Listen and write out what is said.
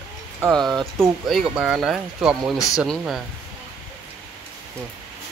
ទូកអីក៏បានដែរជាប់មួយម៉ាស៊ីនបាទ។